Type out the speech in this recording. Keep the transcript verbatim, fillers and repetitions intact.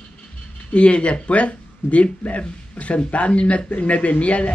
Y después de ir sentado y me, me venía.